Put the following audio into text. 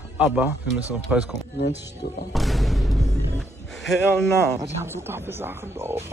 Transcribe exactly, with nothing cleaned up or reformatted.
Aber wir müssen auf den Preis gucken. neunzig Dollar. Hell no. Die haben so taffe Sachen, though.